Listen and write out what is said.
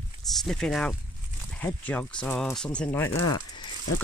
Snipping out hedgehogs or something like that. I've